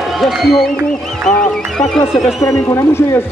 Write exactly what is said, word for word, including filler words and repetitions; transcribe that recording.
Z vlastního umu a takhle se bez tréninku nemůže jezdit.